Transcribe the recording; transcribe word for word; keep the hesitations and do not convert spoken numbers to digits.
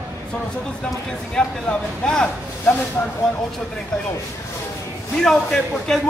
So nosotros tenemos que enseñarte la verdad. Dame San Juan ocho treinta y dos. Mira, ok, porque es muy